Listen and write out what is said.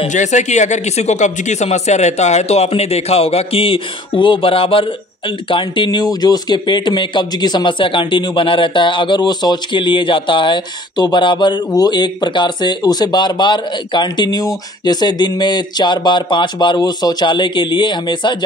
जैसे कि अगर किसी को कब्ज की समस्या रहता है तो आपने देखा होगा कि वो बराबर कंटिन्यू जो उसके पेट में कब्ज की समस्या कंटिन्यू बना रहता है। अगर वो शौच के लिए जाता है तो बराबर वो एक प्रकार से उसे बार बार कंटिन्यू, जैसे दिन में 4 बार 5 बार वो शौचालय के लिए हमेशा।